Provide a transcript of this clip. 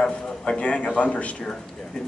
A gang of understeer.